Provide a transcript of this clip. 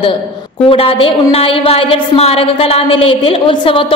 കൂടാതെ ഉണ്ണായി വാര്യർ സ്മാരക കലാനിലയത്തിൽ ഉത്സവ.